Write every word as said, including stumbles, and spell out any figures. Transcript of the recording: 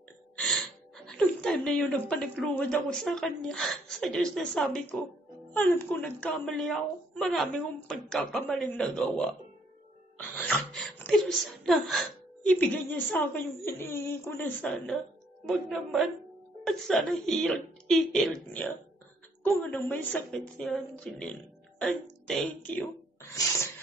Nung time na yun, nagpanikluhod ako sa Kanya. Sa Diyos na sabi ko, alam ko nagkamali ako. Marami akong pagkakamaling nagawa. Pero sana, ibigay niya sa akin yung hinihingi ko na sana. Wag naman. At sana healed, i-heal niya kung anong may sakit si Angeline. And thank you.